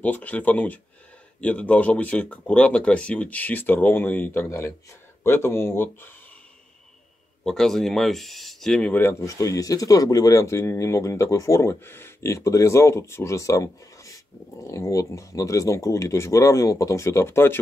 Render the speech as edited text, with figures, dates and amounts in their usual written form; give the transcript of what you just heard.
Плоско шлифануть. И это должно быть все аккуратно, красиво, чисто, ровно и так далее. Поэтому вот пока занимаюсь теми вариантами, что есть. Эти тоже были варианты немного не такой формы. Я их подрезал тут уже сам, вот, на отрезном круге. То есть выравнивал, потом все это обтачивал.